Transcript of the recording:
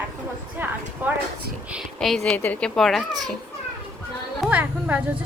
এখন হচ্ছে আমি পড়াচ্ছি, এই যে এদেরকে পড়াচ্ছি। ও এখন বাজে হচ্ছে।